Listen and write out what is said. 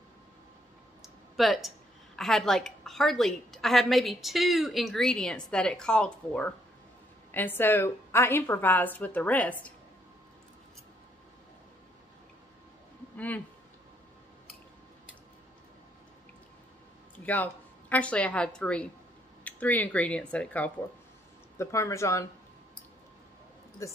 But I had like hardly, I had maybe two ingredients that it called for. And so I improvised with the rest. Y'all, actually I had three ingredients that it called for. The Parmesan, the